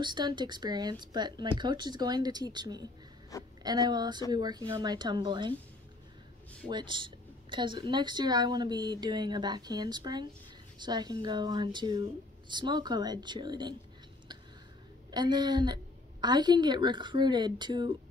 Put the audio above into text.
Stunt experience, but my coach is going to teach me. And I will also be working on my tumbling, which, because next year I want to be doing a back handspring so I can go on to small co-ed cheerleading. And then I can get recruited to